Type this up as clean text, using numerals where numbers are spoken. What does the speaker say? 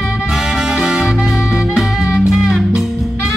(no speech)